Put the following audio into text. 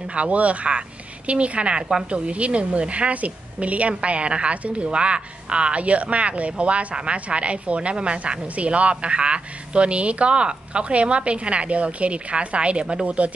Power ค่ะ ที่มีขนาดความจุอยู่ที่ 1050 มิลลิแอมแปร์นะคะ ซึ่งถือว่า เยอะมากเลย เพราะว่าสามารถชาร์จ iPhone ได้ประมาณ 3-4 รอบนะคะ ตัวนี้ก็เขาเคลมว่าเป็นขนาดเดียวกับ credit card size เดี๋ยวมาดูตัวจ